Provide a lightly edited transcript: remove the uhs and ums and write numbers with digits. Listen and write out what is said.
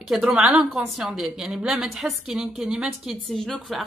كيهضروا مع l'inconscient ديالك، يعني بلا ما تحس كاينين كلمات كيتسجلوك في.